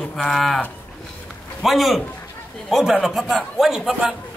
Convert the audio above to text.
Paa. Wanyi o. Odwa no papa, wanyi papa.